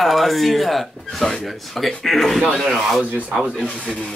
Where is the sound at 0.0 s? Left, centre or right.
Centre.